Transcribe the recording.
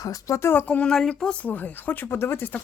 Сплатила комунальні послуги. Хочу подивитись так.